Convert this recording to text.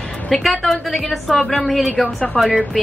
Nagkataon talaga na sobrang mahilig ako sa color pink.